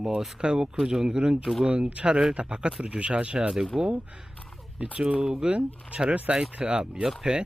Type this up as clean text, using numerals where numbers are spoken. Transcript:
뭐 스카이워크 존 그런 쪽은 차를 다 바깥으로 주차하셔야 되고, 이쪽은 차를 사이트 앞 옆에.